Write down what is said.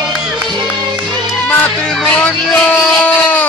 ¡Matrimonio!